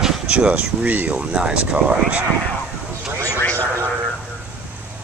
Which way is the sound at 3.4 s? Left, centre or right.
Left.